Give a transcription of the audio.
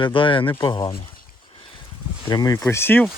Виглядає непогано. Прямий посів.